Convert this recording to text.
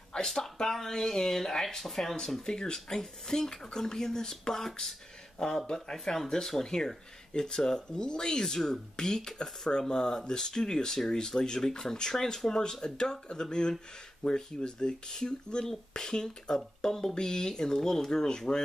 I stopped by and I actually found some figures I think are going to be in this box, but I found this one here. It's a Laserbeak from the Studio Series, Laserbeak from Transformers Dark of the Moon, where he was the cute little pink bumblebee in the little girl's room.